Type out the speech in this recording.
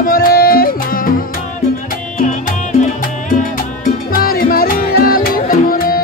Morena. Mari María, linda morena.